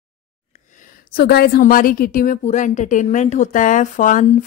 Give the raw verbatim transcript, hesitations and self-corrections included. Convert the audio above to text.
So guys, हमारी kitty में पूरा एंटरटेनमेंट होता है, फन।